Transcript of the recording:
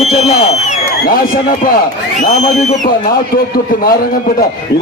నా సన్నప్ప, నా మదిగుప్ప, నా తోపుతుర్తి, నా రంగంపేట.